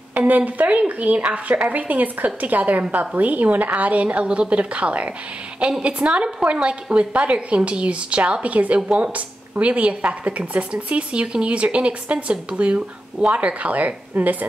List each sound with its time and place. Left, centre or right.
0.1 s a woman's voice: right